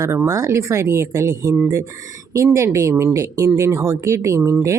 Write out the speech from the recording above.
Marma ലിഫരീഖൽ Hind. Indian hockey ടീമിന്റെ.